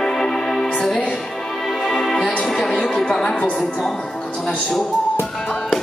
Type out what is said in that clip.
Vous savez, il y a un truc à Rio qui est pas mal pour se détendre quand on a chaud.